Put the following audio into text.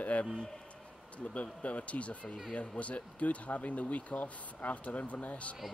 A little bit of a teaser for you here. Was it good having the week off after Inverness, or